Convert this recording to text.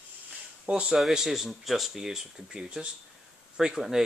Also, this isn't just for use with computers. Frequently